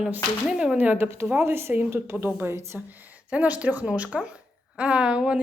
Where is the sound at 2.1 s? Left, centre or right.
Right.